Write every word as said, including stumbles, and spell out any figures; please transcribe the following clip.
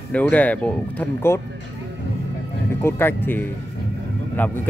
Nếu để bộ thân cốt, cái cốt cách thì làm cái.